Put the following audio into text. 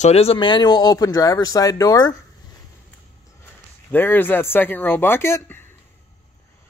So it is a manual open driver's side door. There is that second row bucket.